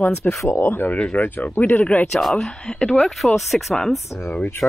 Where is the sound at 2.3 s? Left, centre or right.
Centre.